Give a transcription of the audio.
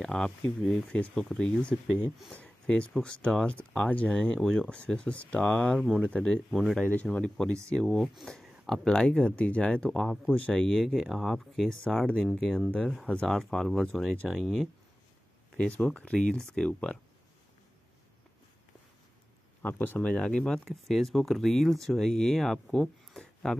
आपकी Facebook reels पे Facebook stars आ जाएं, वो जो Facebook star monetization वाली पॉलिसी है वो अप्लाई कर दी जाए, तो आपको चाहिए कि आपके 60 दिन के अंदर 1000 फॉलोअर्स होने चाहिए फेसबुक रील्स के ऊपर। आपको समझ आ गई बात कि फेसबुक रील्स जो है ये आपको आप।